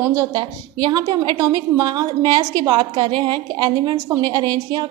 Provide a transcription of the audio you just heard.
होता है। यहाँ पे हम एटॉमिक मास की बात कर रहे हैं कि एलिमेंट्स को हमने अरेंज किया।